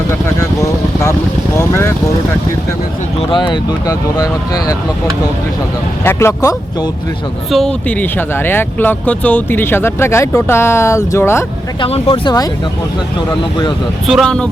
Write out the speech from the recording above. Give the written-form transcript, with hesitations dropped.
হাজার টাকা দাম কমে গরুটা কিনতে পেরেছি জোড়ায়, এই দুইটা জোড়ায় হচ্ছে 1,34,000। 1 লক্ষ 34,000। 34,000, 1,34,000 টাকায় টোটাল জোড়া। এটা কেমন পড়ছে ভাই? এটা পড়ছে 94,000। 94।